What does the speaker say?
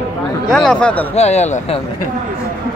يلا تفضل. لا يلا.